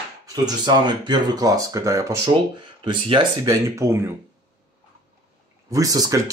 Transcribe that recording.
В тот же самый первый класс, когда я пошел. То есть я себя не помню. Вы со скольки?